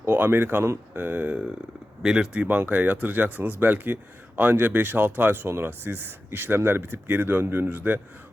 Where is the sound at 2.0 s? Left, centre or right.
Centre.